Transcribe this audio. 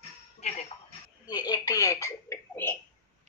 ये देखो, ये 88।